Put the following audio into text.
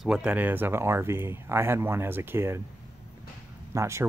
What that is of an RV. I had one as a kid. Not sure.